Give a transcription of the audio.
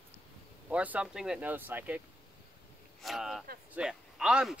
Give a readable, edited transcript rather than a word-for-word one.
Or something that knows Psychic. So yeah, I'm